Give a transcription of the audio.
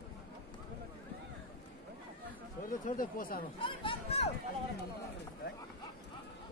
छोड्दे छोड्दे पोसामा।